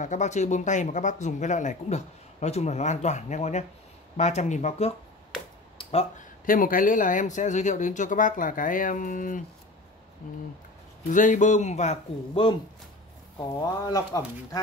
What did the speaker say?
Các bác chơi bơm tay mà các bác dùng cái loại này cũng được. Nói chung là nó an toàn nha các bác nhé. 300.000 bao cước. Đó. Thêm một cái nữa là em sẽ giới thiệu đến cho các bác là cái dây bơm và củ bơm có lọc ẩm.